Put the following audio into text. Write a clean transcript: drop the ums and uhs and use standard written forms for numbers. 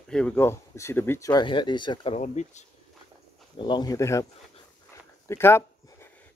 Here we go. We see the beach right here. This is Karon Beach. Along here they have the cap.